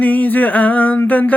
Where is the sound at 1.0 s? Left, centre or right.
Left.